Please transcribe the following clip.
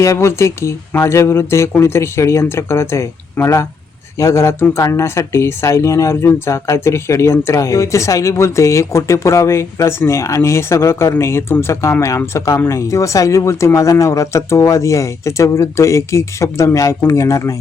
रिया बोलते की माझ्या विरुद्ध हे कोणीतरी षडयंत्र करत आहे, मला या घरातून काढण्यासाठी सायली आणि अर्जुनचा काहीतरी षडयंत्र आहे. तेव्हा इथे सायली बोलते, हे खोटे पुरावे रचणे आणि हे सगळं करणे हे तुमचं काम आहे, आमचं काम नाही. तेव्हा सायली बोलते, माझा नवरा तत्ववादी आहे, त्याच्या विरुद्ध एकही शब्द मी ऐकून घेणार नाही.